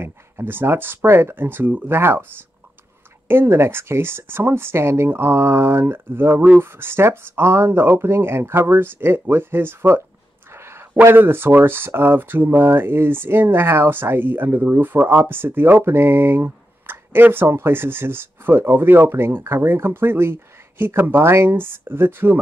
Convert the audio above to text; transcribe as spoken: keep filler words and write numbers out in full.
And does not spread into the house. In the next case, someone standing on the roof steps on the opening and covers it with his foot. Whether the source of tuma is in the house, that is under the roof, or opposite the opening, if someone places his foot over the opening, covering it completely, he combines the tuma.